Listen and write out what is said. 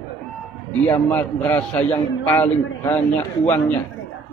Dia merasa yang paling banyak uangnya.